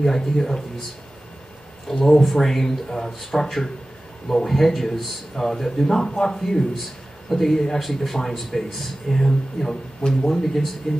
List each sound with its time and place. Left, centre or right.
0.0 s speech: centre
1.9 s speech: centre